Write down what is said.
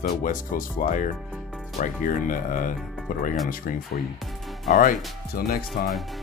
The West Coast Flyer. It's right here in the, put it right here on the screen for you. All right, till next time.